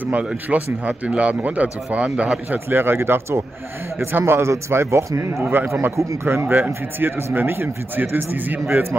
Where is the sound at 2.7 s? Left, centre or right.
Right.